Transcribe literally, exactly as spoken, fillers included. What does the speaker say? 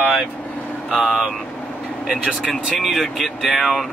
Um, and just continue to get down.